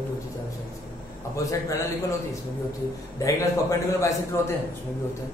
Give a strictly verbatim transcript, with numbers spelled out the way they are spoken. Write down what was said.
होती है चारों साइड्स की। Opposite side parallel equal होती है, इसमें भी होती है। Diagonal perpendicular bisector होते हैं, उसमें भी होते हैं।